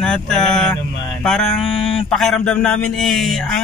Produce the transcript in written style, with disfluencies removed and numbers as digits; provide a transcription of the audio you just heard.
At Walang anuman. Parang pakiramdam namin eh ang